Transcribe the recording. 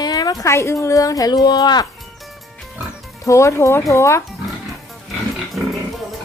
มาไข่อึงเรืองแถลวก โถโถโถ